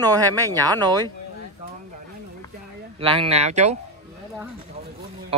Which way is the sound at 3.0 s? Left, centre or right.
Centre.